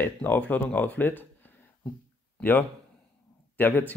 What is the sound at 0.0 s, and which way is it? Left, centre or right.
Speech, left.